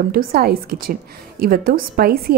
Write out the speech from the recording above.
To Sai's Kitchen. ಇವತ್ತು spicy.